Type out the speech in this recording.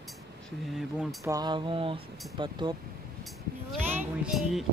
C'est bon, le paravent, ça fait pas top. Petit pingouin ici.